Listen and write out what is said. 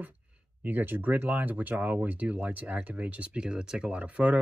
You got your grid lines, which I always do like to activate just because I take a lot of photos.